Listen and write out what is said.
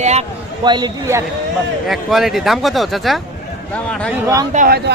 এক কোয়ালিটি, এক এক কোয়ালিটি। দাম কত চাচা? রংটা হয়তো।